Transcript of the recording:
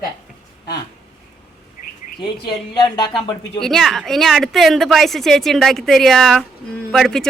ആ ചേച്ചി എല്ലാം ഉണ്ടാക്കാൻ പഠിപ്പിച്ചു. ഇനി അടുത്ത് എന്ത് പായസം ചേച്ചി ഉണ്ടാക്കി തരിക? പഠിപ്പിച്ചു.